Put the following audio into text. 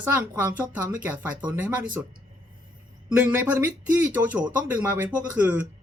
สร้างความชอบธรรมให้แก่ฝ่ายตนได้มากที่สุด หนึ่งในพันธมิตรที่โจโฉต้องดึงมาเป็นพวกก็คือ